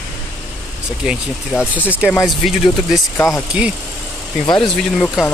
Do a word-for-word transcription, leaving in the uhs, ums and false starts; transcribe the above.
Isso aqui a gente tinha tirado. Se vocês querem mais vídeo de outro desse carro aqui, tem vários vídeos no meu canal.